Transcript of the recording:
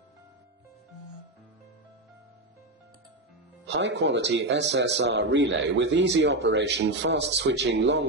High quality SSR relay with easy operation, fast switching, long